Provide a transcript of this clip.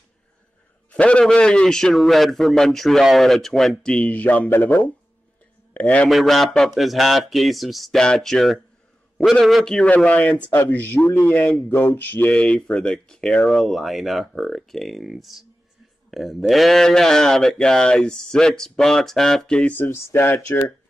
Photo variation red for Montreal at a 20, Jean Beliveau. And we wrap up this half case of Stature with a rookie reliance of Julien Gauthier for the Carolina Hurricanes. And there you have it, guys. 6-box half case of Stature.